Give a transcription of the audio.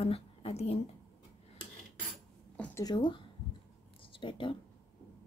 At the end of the row, it's better.